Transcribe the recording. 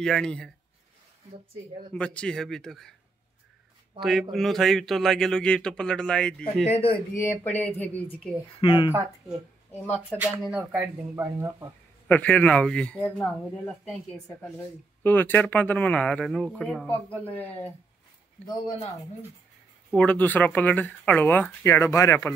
यानी है। बच्ची है, बच्ची है अभी तक। तो ये नु था, ये तो लागे लोगे, तो पलड़ लाई दी। कट्टे धो दिए, पड़े थे बीज के, खाद के। ये मच्छरदानी न काट देंगे बाड़ी में पर। और फिर ना होगी। फिर ना होगी, लगते हैं कि शकल होगी। तो 4-5 दिन में नहा रहे, नो करना। पागल है, दो बना हूँ। और दूसरा पलड़ हलवा, याड़ा भार्या पलड़।